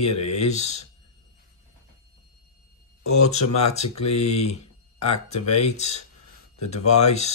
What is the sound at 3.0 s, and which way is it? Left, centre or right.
Speech, left.